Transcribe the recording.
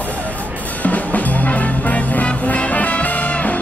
(no speech)